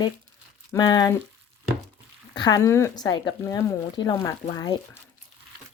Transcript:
ๆ มา คั้นใส่กับเนื้อหมูที่เราหมักไว้